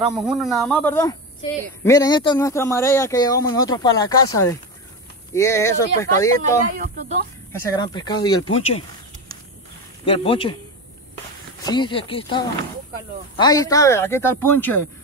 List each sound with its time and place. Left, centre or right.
0.0 s speech: centre
5.3 s speech: centre
6.8 s speech: right
7.6 s speech: centre
10.0 s speech: centre
11.6 s speech: centre